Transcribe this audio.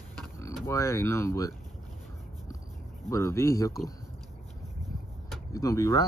Boy, ain't nothing but a vehicle. You're gonna be riding.